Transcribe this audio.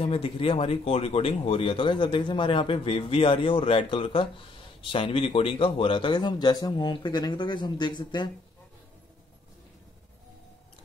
हमें दिख रही है हमारी कॉल रिकॉर्डिंग हो रही है। तो गाइस आप देख सकते हैं हमारे यहाँ पे वेव भी आ रही है और रेड कलर का शाइन भी रिकॉर्डिंग का हो रहा है। तो गाइस हम जैसे हम होम पे करेंगे तो गाइस हम देख सकते हैं।